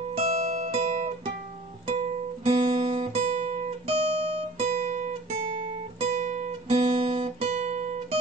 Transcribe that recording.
(no speech)